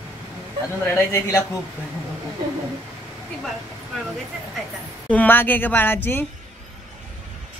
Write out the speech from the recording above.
अजून रडायचंय तिला खूप. उम्मा घे ग बाळाची.